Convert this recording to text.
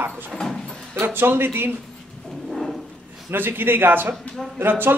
आएको छ र चल्ने दिन नजिकिँदै गएको छ र।